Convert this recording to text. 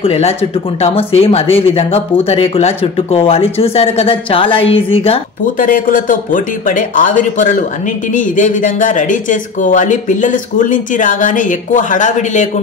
ఎలా చుట్టుకుంటామో సేమ్ అదే విధంగా పూతరేకులా చుట్టుకోవాలి. చూసారు కదా, చాలా ఈజీగా పూతరేకులతో పోటీ పడే ఆవిరి పొరలు అన్నింటినీ ఇదే విధంగా రెడీ చేసుకోవాలి. పిల్లలు స్కూల్ నుంచి రాగానే ఎక్కువ హడావిడి లేకుండా.